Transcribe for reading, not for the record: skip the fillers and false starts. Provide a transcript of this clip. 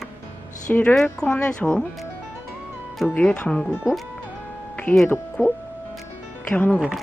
실을 꺼내서 여기에 담그고 귀에 넣고 이렇게 하는 것 같아요.